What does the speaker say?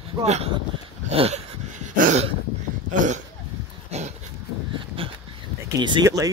Can you see it, ladies?